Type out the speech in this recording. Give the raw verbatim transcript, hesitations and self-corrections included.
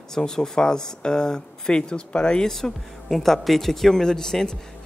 São sofás uh, feitos para isso. Um tapete aqui, uma mesa de centro.